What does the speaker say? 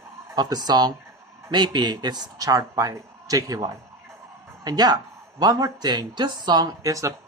Of the song, maybe it's chart by JKY. And yeah, one more thing, this song is a